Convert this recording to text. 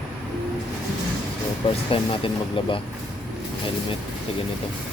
So first time natin maglaba ng helmet sa ganito.